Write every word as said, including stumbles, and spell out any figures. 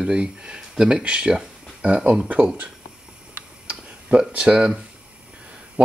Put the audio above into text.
The, the mixture uh, uncooked. But um,